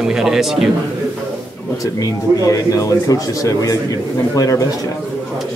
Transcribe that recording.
We had to execute. What's it mean to be 8-0? And Coach just said we haven't played our best yet.